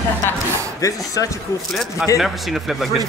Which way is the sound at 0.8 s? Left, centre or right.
Left.